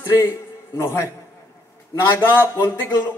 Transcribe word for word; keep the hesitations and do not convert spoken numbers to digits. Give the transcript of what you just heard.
নহয়, নাগা পলিটিকেল।